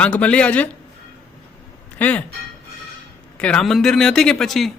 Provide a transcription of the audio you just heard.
બાંગ મળી આજે? હે કે રામ મંદિરની હતી કે પછી?